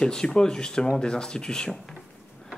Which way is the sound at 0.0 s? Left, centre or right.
Centre.